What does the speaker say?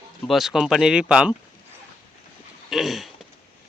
বস কোম্পানিরই পাম্প।